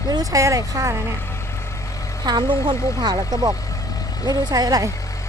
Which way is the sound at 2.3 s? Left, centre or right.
Right.